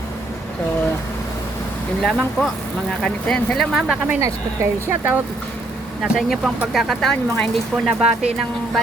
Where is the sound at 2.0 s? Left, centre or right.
Centre.